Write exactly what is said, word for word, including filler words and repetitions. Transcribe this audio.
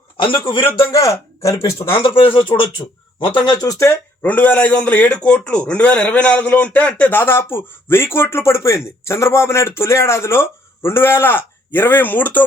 అందుకు విరుద్ధంగా కనిపిస్తుంది. ఆంధ్రప్రదేశ్లో చూడొచ్చు, మొత్తంగా చూస్తే రెండు వేల ఐదు వందల ఏడు కోట్లు రెండు వేల ఇరవై నాలుగులో ఉంటే, అంటే దాదాపు వెయ్యి కోట్లు పడిపోయింది. చంద్రబాబు నాయుడు తొలి ఏడాదిలో రెండు వేల ఇరవై మూడుతో.